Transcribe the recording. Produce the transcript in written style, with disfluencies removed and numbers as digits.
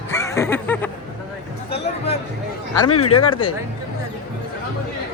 अरे, मी व्हिडिओ काढते.